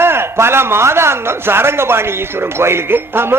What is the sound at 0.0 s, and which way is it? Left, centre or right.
A man's voice, right.